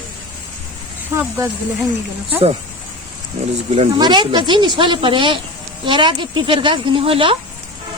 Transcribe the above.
সব গাছগুলো ভেঙে গেল। হ্যাঁ? মরিচগুলো আমার একটা জিনিস হলে পরে, এর আগে পিপের গাছগুলো হলো।